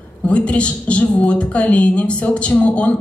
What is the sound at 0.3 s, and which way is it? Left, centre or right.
A woman's voice, centre.